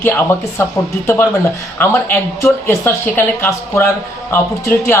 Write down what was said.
কি আমাকে সাপোর্ট দিতে পারবেন না? আমার একজন এসআর সেখানে কাজ করার অপরচুনিটি।